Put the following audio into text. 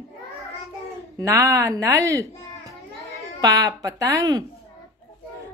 ना नल, पा पतंग।